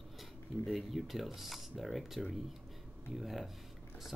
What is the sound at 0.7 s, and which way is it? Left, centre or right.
Speech, centre.